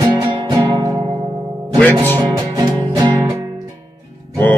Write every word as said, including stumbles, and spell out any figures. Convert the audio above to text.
Which